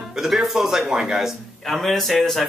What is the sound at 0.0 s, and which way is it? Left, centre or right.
Speech, centre.